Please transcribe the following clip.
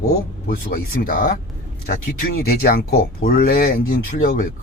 볼 수가 있습니다. 자, detune이 되지 않고 본래 엔진 출력을